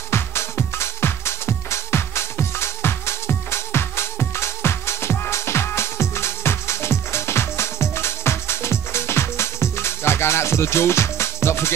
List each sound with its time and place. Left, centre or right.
0.1 s music: left